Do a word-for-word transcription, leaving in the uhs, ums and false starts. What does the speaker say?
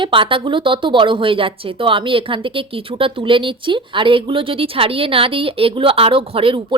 পাতাগুলো তত বড় হয়ে যাচ্ছে। তো আমি এখান থেকে কিছুটা তুলে নিচ্ছি, আর এগুলো যদি ছাড়িয়ে না দিই এগুলো আরও ঘরের উপরে।